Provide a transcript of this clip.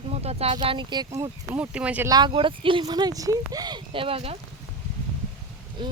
महत्वाचं आज आणखी एक मोठी म्हणजे लागवडच केली म्हणायची. हे बघा.